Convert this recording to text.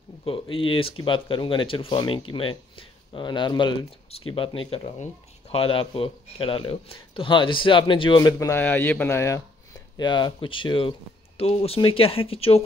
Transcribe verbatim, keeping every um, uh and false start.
को ये इसकी बात करूँगा, नेचुरल फार्मिंग की, मैं नॉर्मल उसकी बात नहीं कर रहा हूँ, खाद आप क्या डाल रहे हो। तो हाँ, जैसे आपने जीवामृत बनाया, ये बनाया या कुछ, तो उसमें क्या है कि चोक।